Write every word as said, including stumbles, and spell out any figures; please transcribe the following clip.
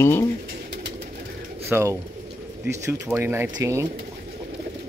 So these two twenty nineteen.